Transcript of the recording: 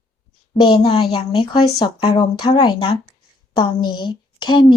เบนายังไม่ค่อยสบอารมณ์เท่าไหร่นัก ตอนนี้แค่มี